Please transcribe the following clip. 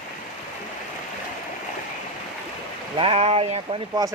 ला यहाँ पनि पसे।